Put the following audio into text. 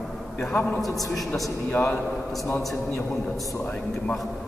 Wir haben uns inzwischen das Ideal des 19. Jahrhunderts zu eigen gemacht.